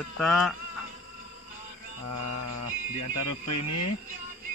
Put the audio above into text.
Letak di antara frame ni.